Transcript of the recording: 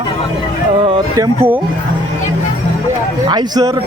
Tempo Eicher.